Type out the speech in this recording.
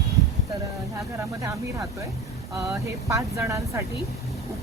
तर ह्या घरामध्ये आम्ही राहतोय. हे 5 जणांसाठी.